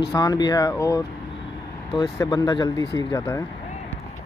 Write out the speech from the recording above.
इंसान भी है और तो इससे बंदा जल्दी सीख जाता है।